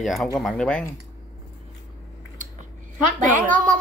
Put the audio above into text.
Giờ không có mận để bán. Bạn Hết rồi. Không.